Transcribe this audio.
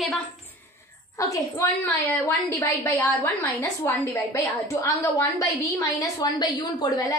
ஓகேவா? Okay, 1 divide by R1 minus 1 divide by R2. அங்க 1 by V minus 1 by யூன்னு போடுவேல.